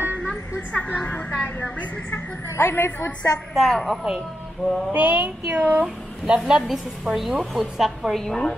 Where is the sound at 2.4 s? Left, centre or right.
Left.